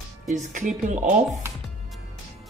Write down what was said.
Is clipping off.